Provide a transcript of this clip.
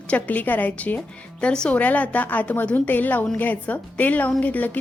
चकली करायची आहे. तर सोऱ्याला आता आतमधून तेल लावून घ्यायचं. तेल लावून घेतलं की